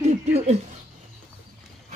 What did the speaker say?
Duduk.